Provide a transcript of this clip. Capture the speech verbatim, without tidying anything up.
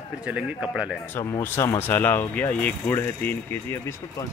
फिर चलेंगे कपड़ा लेने। समोसा मसाला हो गया, ये गुड़ है तीन के जी। अब बिस्कुट कौन?